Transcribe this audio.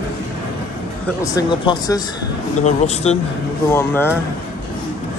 Little single potters, another Ruston, another one there.